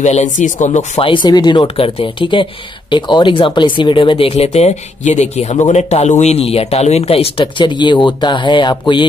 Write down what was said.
Valency, इसको हम लोग 5 से भी डिनोट करते हैं, ठीक है। एक और एग्जांपल इसी वीडियो में देख लेते हैं। ये देखिए हम लोगों ने टॉलुइन लिया, टॉलुइन का स्ट्रक्चर ये होता है, आपको ये